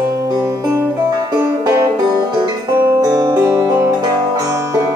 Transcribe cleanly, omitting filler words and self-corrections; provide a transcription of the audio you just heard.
(no speech)